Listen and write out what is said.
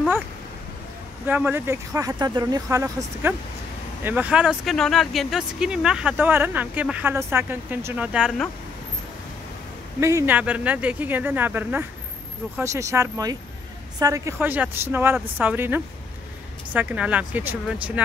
Mol. Gua malê dêkî xwe heta dirûnî xala xist dikim. Me xelas kin nana li gendo sikînî me heta werin em kê mehela sakin kin cina derno. Me hîn nebirine dêkî gende nebirine. Rûxweşê şerb mayî. Serekî xwe jî tiştina were disawirînim. Sakin elem kê çi bibin çi.